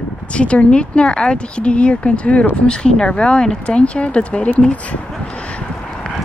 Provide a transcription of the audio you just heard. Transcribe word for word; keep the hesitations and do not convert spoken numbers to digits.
Het ziet er niet naar uit dat je die hier kunt huren. Of misschien daar wel in het tentje, dat weet ik niet.